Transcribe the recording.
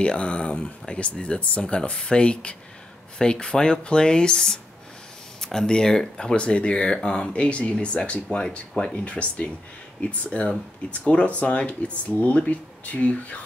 I guess that's some kind of fake fireplace. And their, how would I say, their AC unit is actually quite interesting. It's cold outside. It's a little bit too